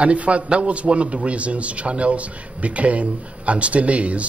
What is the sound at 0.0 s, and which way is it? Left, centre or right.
A man's voice, right.